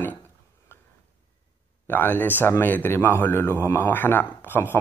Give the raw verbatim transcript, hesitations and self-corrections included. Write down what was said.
يعني الإنسان ما يدري ما هو الألوهة، ما هو. إحنا خم.